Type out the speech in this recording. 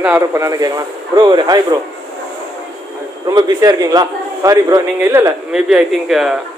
என்ன ஆர்டர் பண்ணான்னு கேட்கலாம். ப்ரோ ஒரு ஹாய் ப்ரோ, ரொம்ப பிஸியாக இருக்கீங்களா? சாரி ப்ரோ, நீங்கள் இல்லை maybe I think.